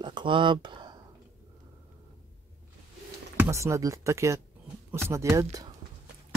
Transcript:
الأكواب، مسند للتكية، مسند يد.